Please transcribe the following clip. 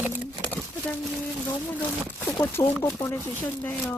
사장님 너무너무 크고 좋은 거 보내주셨네요.